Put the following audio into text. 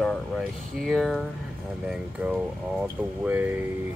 Start right here and then go all the way.